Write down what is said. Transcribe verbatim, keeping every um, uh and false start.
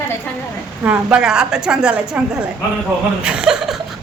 हा बघा, आता छान झालाय, छान झालाय. मागणं खाऊ, मागणं खाऊ.